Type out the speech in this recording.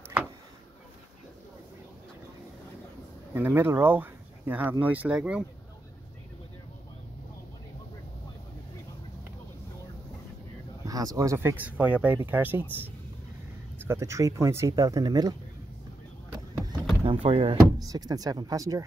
In the middle row you have nice leg room. It has Isofix for your baby car seats. It's got the 3-point seat belt in the middle. And for your 6th and 7th passenger,